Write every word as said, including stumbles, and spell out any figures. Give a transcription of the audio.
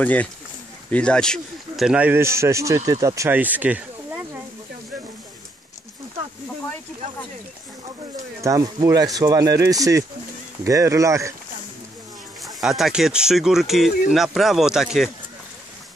Widać te najwyższe szczyty tatrzańskie. Tam w chmurach schowane Rysy, Gerlach, a takie trzy górki na prawo takie.